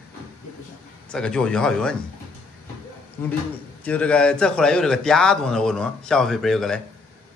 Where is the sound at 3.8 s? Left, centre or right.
Centre.